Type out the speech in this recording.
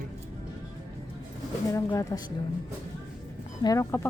Merong gatas doon. Meron ka pa.